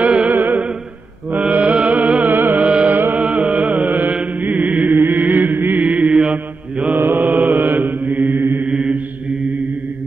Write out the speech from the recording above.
Εν ηθεία γέννηση.